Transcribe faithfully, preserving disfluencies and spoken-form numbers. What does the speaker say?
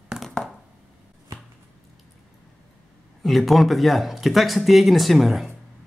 Λοιπόν, παιδιά, κοιτάξτε τι έγινε σήμερα.